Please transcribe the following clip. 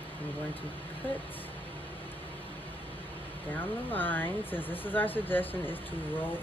I'm going to put down the line, since this is our suggestion, is to roll